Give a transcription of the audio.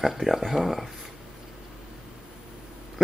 At the other half.